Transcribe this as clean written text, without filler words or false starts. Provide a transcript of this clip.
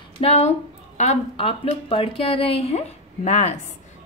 Now अब आप लोग पढ़ क्या रहे हैं? मैथ्स।